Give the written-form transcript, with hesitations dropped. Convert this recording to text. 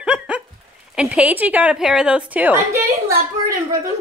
And Paigey got a pair of those too. I'm getting leopard and Brooklyn.